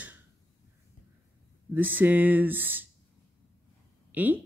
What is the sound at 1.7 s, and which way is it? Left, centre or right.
Speech, right.